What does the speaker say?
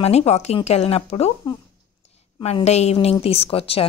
అని వాకింగ్కి వెళ్ళినప్పుడు మండే ఈవినింగ్ తీసుకొచ్చాను.